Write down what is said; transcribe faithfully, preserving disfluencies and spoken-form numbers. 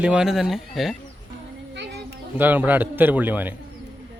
പുള്ളിമാന് തന്നെ. ഏ എന്താ ഇവിടെ അടുത്തൊരു പുള്ളിമാന്.